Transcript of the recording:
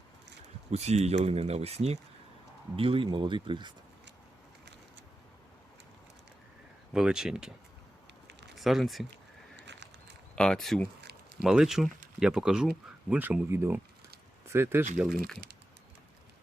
У цієї ялини навесні білий молодий приріст. Величенькі саджанці. А цю малечу я покажу в іншому відео. Це теж ялинки.